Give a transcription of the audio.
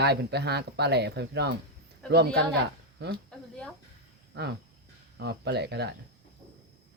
ายเพิ่นไปหากับป้าแหล่เพิ่นพี่น้อง ร่วมกันกะ ไปคนเดียว อ้าวอ๋อป้าแหล่ก็ได้